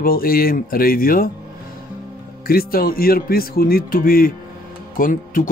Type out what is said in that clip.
AM radio, crystal earpiece who need to be to